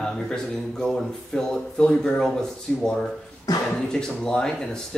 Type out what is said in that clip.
You're basically going to go and fill your barrel with seawater, and then you take some lye and a stick.